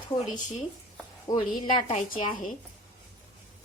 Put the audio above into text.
थोडीशी पोळी लाटायची आहे.